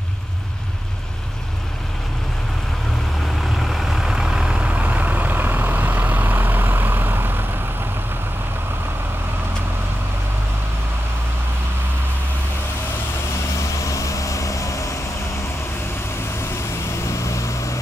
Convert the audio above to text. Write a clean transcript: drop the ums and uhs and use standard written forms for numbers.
(no speech)